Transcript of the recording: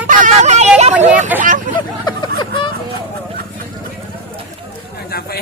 Kontol gede monyet.